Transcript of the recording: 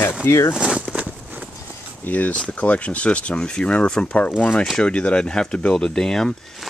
Have here is the collection system. If you remember from part one, I showed you that I'd have to build a dam.